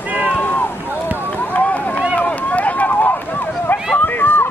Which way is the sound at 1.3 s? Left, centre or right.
Left.